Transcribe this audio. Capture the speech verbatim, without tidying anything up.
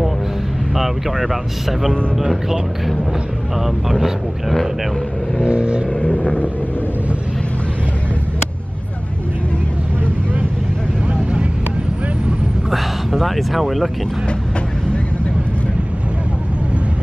Uh, we got here about seven o'clock. Um, I'm just walking over there now. But that is how we're looking.